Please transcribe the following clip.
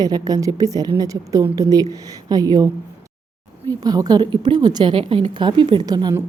రక్క అని చెప్పి శరణ్య చెప్తూ ఉంటుంది. అయ్యో, మీ బావగారు ఇప్పుడే వచ్చారే, ఆయన కాపీ పెడుతున్నాను.